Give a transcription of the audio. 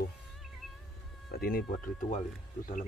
Berarti ini buat ritual ini. Itu dalam.